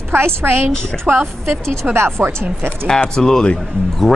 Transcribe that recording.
Price range, $1,250 to about $1,450. Absolutely. Great.